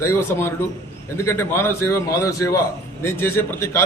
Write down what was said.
దైవ సమానుడు. ఎందుకంటే మానవ సేవ మాధవ సేవ. నేను చేసే ప్రతి